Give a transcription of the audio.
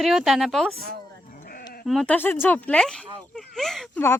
होता ना पाऊस, मग तसंच झोपले बाप.